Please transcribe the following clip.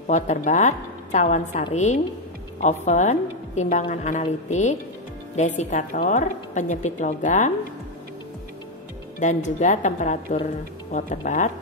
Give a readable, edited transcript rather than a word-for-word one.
Water bath, cawan saring, oven, timbangan analitik, desikator, penyepit logam, dan juga temperatur water bath.